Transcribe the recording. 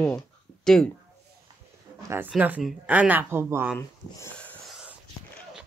More. Dude. That's nothing. An apple bomb.